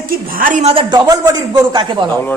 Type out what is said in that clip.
কি ভারী মাজার ডবল বডির গরু কাকে বলা হয়?